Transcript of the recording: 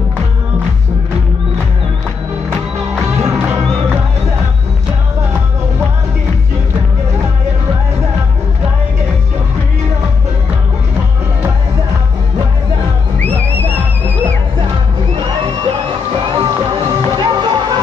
Come on and rise up, jump out of what keeps you down. Get high and rise up, fly, get your feet off the ground. Come on and rise up, rise up, rise up, rise up, rise, rise, rise, rise, rise.